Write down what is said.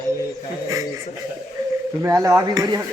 तुम्ही आला अभी.